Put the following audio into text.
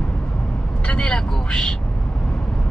Tenez la gauche.